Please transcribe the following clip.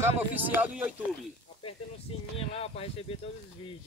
Cabo oficial do YouTube. Aperta no sininho lá para receber todos os vídeos.